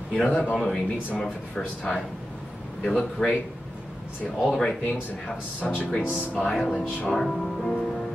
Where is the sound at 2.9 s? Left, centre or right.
Centre.